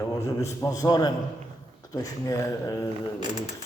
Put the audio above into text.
Żeby sponsorem ktoś mnie.